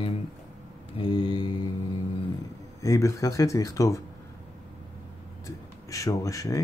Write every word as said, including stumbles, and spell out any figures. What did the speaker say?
A בחזקת חצי, לכתוב שורש A.